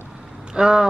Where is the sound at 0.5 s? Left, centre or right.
Centre.